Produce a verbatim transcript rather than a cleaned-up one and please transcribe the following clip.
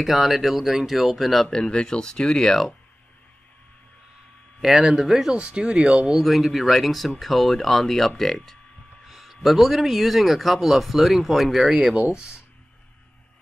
On it, it'll going to open up in Visual Studio. And in the Visual Studio, we're going to be writing some code on the update. But we're going to be using a couple of floating point variables.